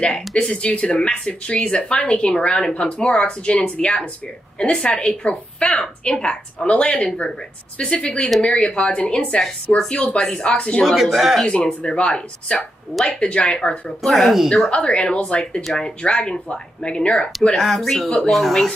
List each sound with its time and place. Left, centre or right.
0.0 s a woman's voice: centre
10.8 s speech: centre
11.4 s a woman's voice: left
14.0 s speech: centre
14.7 s a woman's voice: left
17.6 s speech: centre